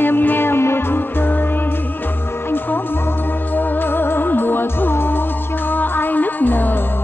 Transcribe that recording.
Em nghe mùa thu tới, anh có mơ mùa thu cho ai nức nở.